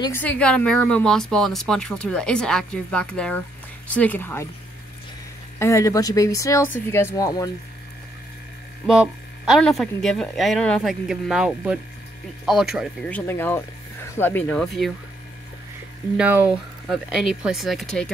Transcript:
You can see I got a Marimo moss ball and a sponge filter that isn't active back there, so they can hide. I had a bunch of baby snails if you guys want one. Well, I don't know if I can give it. I don't know if I can give them out, but I'll try to figure something out. Let me know if you know of any places I could take.